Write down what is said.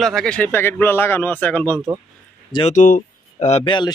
থাকে সেই প্যাকেটগুলো লাগানো আছে এখন পর্যন্ত, যেহেতু 42।